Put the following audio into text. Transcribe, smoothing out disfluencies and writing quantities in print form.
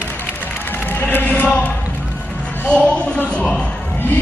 경기에서 허웅 선수와.